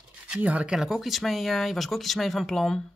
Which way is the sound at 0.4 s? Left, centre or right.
Right.